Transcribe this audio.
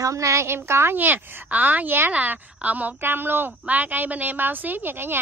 Hôm nay em có nha. Đó, giá là 100 luôn, ba cây bên em bao ship nha cả nhà.